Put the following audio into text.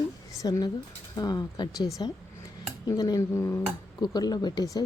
సన్నగా కట్ చేసా. ఇంకా నేను కుక్కర్లో పెట్టేసా.